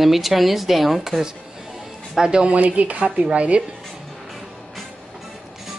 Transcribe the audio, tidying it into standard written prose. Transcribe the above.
Let me turn this down because I don't want to get copyrighted.